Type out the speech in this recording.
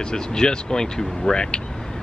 It's just going to wreck.